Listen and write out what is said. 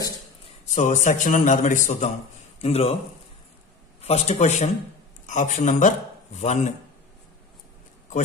So section 1 mathematics చూద్దాం. ఇందులో first question option number 1.